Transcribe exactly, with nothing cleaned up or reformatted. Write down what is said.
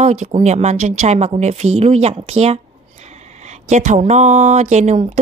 Chỉ cũng niệm man chân trai mà cũng niệm phí lui dặn thia. Chế thầu nó chế nung.